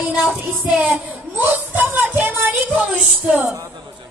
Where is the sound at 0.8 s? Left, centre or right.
Right.